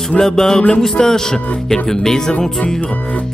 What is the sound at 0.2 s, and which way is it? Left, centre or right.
Music, centre.